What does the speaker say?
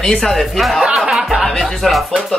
Venís a decir ahora porque me habéis visto la foto.